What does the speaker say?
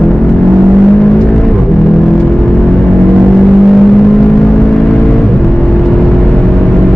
(no speech)